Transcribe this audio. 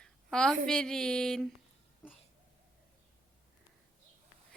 Aferin.